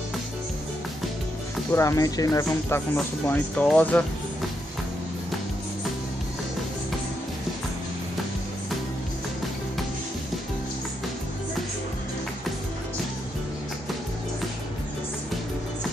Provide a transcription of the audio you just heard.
Futuramente aí nós vamos estar com o nosso banho e tosa.